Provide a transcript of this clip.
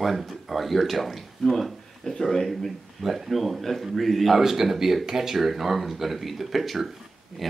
When, oh, you're telling. No, that's all right. I mean, But no, that's really. I was going to be a catcher and Norman's going to be the pitcher.